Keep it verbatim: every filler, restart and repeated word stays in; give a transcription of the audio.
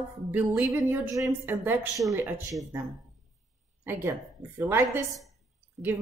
Believe in your dreams and actually achieve them. Again, if you like this, give